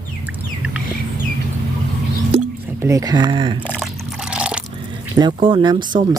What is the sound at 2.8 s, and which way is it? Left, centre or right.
Speech, centre.